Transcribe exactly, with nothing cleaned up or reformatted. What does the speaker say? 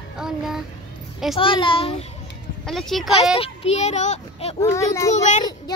Hola. Este, Hola. Hola, chicos. Este es Piero, eh, un Hola, youtuber. Yo,